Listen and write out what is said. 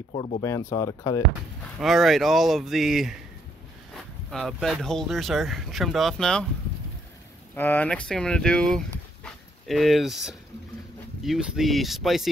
Portable bandsaw to cut it. All right, all of the bed holders are trimmed off now. Next thing I'm gonna do is use the spicy.